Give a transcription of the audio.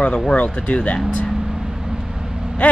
For the world to do that.